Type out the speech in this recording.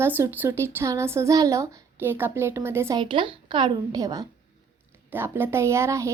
सुटसुटीत छान असं झालं की एका प्लेटमध्ये साईडला काढून ठेवा. तर आपलं तयार आहे.